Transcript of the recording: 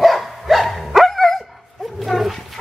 (no speech)